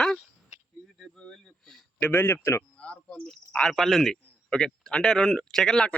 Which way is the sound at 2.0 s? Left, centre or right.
Left.